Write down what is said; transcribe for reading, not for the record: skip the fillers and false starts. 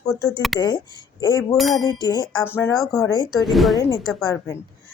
পদ্ধতিতে এই বুরহানিটি আপনারাও ঘরেই তৈরি করে নিতে পারবেন।